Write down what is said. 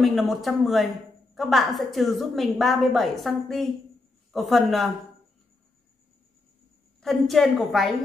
Mình là 110, các bạn sẽ trừ giúp mình 37 cm của phần thân trên của váy.